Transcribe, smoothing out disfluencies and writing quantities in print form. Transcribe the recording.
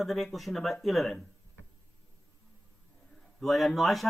দেবে question number 11। 2009 সালে।